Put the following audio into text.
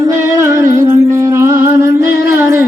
நானே நன்னே நானே நானே.